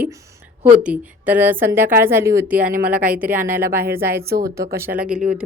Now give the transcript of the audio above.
होती. तर संध्याकाळ झाली होती आणि मला काहीतरी आणायला बाहेर जायचं होतं. कशाला गेली होती?